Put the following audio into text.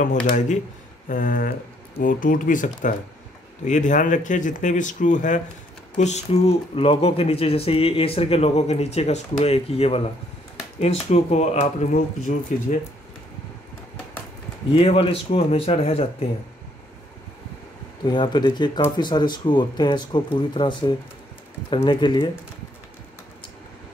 हो जाएगी, वो टूट भी सकता है। तो ये ध्यान रखिए, जितने भी स्क्रू है, कुछ स्क्रू लोगों के नीचे, जैसे ये एसर के लोगों के नीचे का स्क्रू है एक ये वाला, इन स्क्रू को आप रिमूव जरूर कीजिए। ये वाले स्क्रू हमेशा रह जाते हैं। तो यहाँ पे देखिए काफ़ी सारे स्क्रू होते हैं इसको पूरी तरह से करने के लिए।